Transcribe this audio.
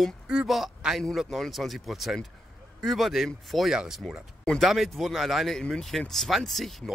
Um über 129% über dem Vorjahresmonat. Und damit wurden alleine in München 20 neue